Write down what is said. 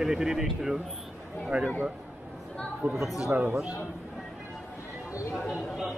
Teleferiği değiştiriyoruz. Ayrıca burada satıcılar da var.